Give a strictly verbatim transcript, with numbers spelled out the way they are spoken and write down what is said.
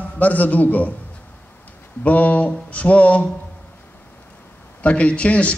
Bardzo długo, bo szło takiej ciężkiej.